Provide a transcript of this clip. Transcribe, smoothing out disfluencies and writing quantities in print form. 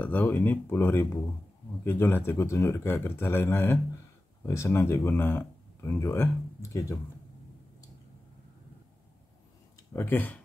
Tak tahu ini puluh ribu. Okey, jomlah cikgu tunjuk dekat kertas lain lah ya. Supaya senang cikgu nak tunjuk ya. Okey, jom. Okey.